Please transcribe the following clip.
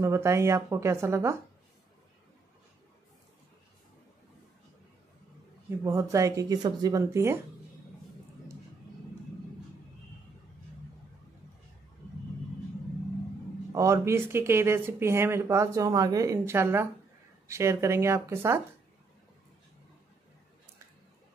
बताएं ये आपको कैसा लगा। ये बहुत जायके की सब्ज़ी बनती है। और भी इसकी कई रेसिपी हैं मेरे पास जो हम आगे इंशाल्लाह शेयर करेंगे आपके साथ।